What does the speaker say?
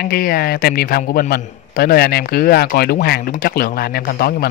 Cái tem niêm phong của bên mình. Tới nơi anh em cứ coi đúng hàng đúng chất lượng là anh em thanh toán cho mình.